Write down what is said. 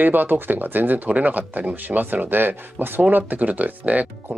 ーバー特典が全然取れなかったりもしますので、そうなってくるとですね、この